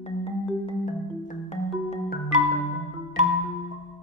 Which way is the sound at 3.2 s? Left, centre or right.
Right.